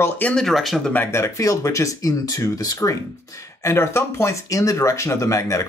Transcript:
In the direction of the magnetic field, which is into the screen. And our thumb points in the direction of the magnetic